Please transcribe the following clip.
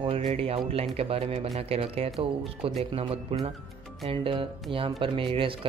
Already outline के बारे में बना के रखे हैं, तो उसको देखना मत भूलना। एंड यहाँ पर मैं इरेज कर।